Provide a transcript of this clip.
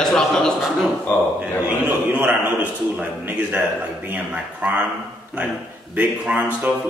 That's what I thought. That's what I know. Oh, yeah. You know what I noticed too? Like niggas that like being like crime, like big crime stuff.